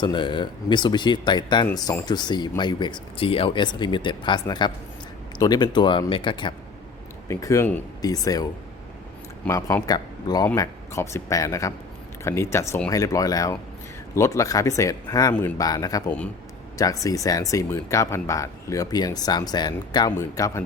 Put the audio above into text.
เสนอ Mitsubishi Titan 2.4 MIVEC GLS Limited Plus นะครับ ตัวนี้เป็นตัว Mega Cab เป็นเครื่องดีเซล มาพร้อมกับล้อแม็กขอบ 18 นะครับ คันนี้จัดส่งมาให้เรียบร้อยแล้ว ลดราคาพิเศษ 50,000 บาทนะครับผม จาก 449,000 บาท เหลือเพียง 399,000